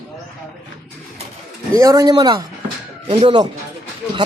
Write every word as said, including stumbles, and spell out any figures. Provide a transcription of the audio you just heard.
I-orong niyo muna. Yung dulo.